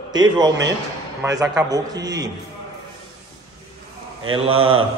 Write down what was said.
Teve o aumento, mas acabou que ela